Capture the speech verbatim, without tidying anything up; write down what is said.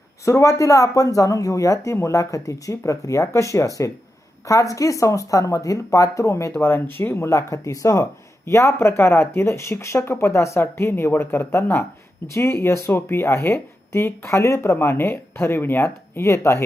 सुरुवातीला आपण जाणून घेऊया ती मुलाखतीची प्रक्रिया कशी असेल. खाजगी संस्थांमधील पात्र उमेदवारांची मुलाखतीसह या प्रकारातील शिक्षक पदासाठी निवड करताना G S O P आहे ती खालीलप्रमाणे ठरविण्यात येत आहे.